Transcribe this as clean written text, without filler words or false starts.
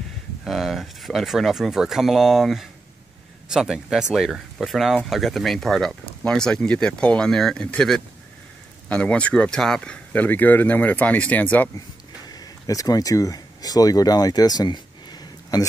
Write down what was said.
For enough room for a come along, something. That's later. But for now, I've got the main part up. As long as I can get that pole on there and pivot on the one screw up top, that'll be good. And then when it finally stands up, it's going to slowly go down like this, and on the